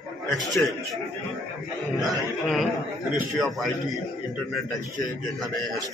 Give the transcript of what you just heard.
Exchange, Ministry of IT, internet exchange এখানে।